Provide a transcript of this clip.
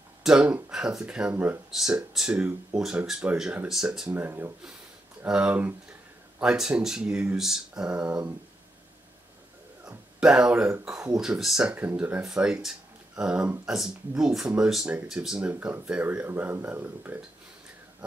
Don't have the camera set to auto exposure, have it set to manual. I tend to use about a quarter of a second at f8 as a rule for most negatives, and then kind of vary it around that a little bit.